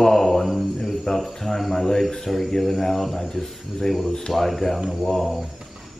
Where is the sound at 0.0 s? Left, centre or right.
Centre.